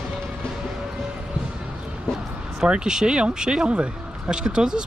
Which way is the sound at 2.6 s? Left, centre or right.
Centre.